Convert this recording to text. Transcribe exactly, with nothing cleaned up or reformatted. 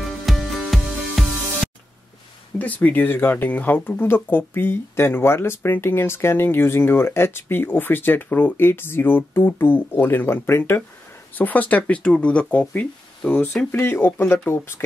This video is regarding how to do the copy, then wireless printing and scanning using your H P OfficeJet Pro eight zero two two all-in-one printer. So first step is to do the copy. So simply open the top scan.